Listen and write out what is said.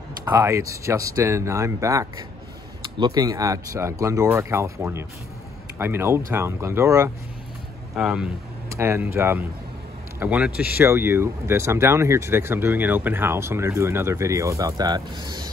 Hi, it's Justin. I'm back looking at Glendora, California. I'm in Old Town Glendora, I wanted to show you this. I'm down here today because I'm doing an open house. I'm going to do another video about that.